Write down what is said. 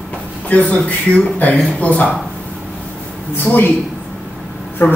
就是 Q 等于多少？-1，是不是？